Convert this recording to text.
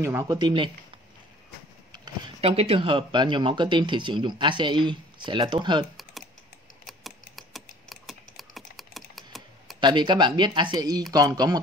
Nhồi máu cơ tim lên. Trong cái trường hợp nhồi máu cơ tim thì sử dụng ACEI sẽ là tốt hơn. Tại vì các bạn biết ACEI còn có một